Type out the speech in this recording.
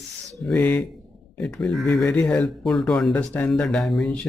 Way it will be very helpful to understand the dimension.